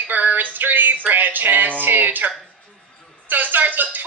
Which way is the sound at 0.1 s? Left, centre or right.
Right.